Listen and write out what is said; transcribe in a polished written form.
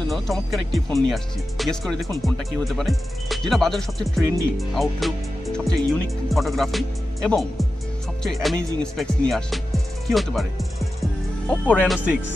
জন্য চমৎকার একটি ফোন নিয়ে আসছি। গেস করে দেখুন ফোনটা কি হতে পারে, যেটা বাজারে সবচেয়ে ট্রেন্ডি আউটলুক, সবচেয়ে ইউনিক ফটোগ্রাফি এবং সবচেয়ে অ্যামেজিং স্পেক্স নিয়ে আসে। কি হতে পারে? Oppo Reno 6।